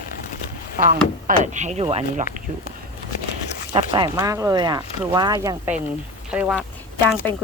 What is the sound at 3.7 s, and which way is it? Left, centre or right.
Speech, centre.